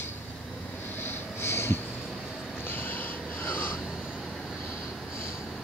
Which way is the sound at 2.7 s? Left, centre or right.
Left.